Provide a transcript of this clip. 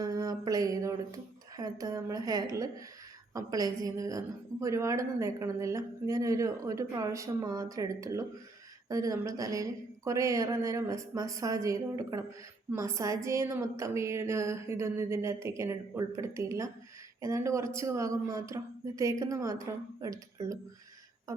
Apply ചെയ്ത് കൊടുത്തു. നമ്മൾ ഹെയറിൽ അപ്ലൈ ചെയ്യുന്ന വിധമാണ്. അപ്പോൾ ഒരുപാടൊന്നും തേക്കണമെന്നില്ല, ഞാനൊരു പ്രാവശ്യം മാത്രമേ എടുത്തുള്ളൂ. അതിന് നമ്മൾ തലയിൽ കുറേയേറെ നേരം മസാജ് ചെയ്ത് കൊടുക്കണം. മസാജ് ചെയ്യുന്ന മൊത്തം വീട് ഇതൊന്നും ഇതിന്റെ അകത്തേക്ക് ഞാൻ ഉൾപ്പെടുത്തിയില്ല. ഏതാണ്ട് കുറച്ച് ഭാഗം മാത്രം തേക്കുന്ന മാത്രം എടുത്തിട്ടുള്ളൂ.